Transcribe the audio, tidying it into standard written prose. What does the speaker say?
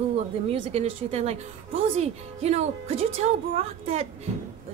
Of the music industry, they're like, "Rosie, you know, could you tell Barack that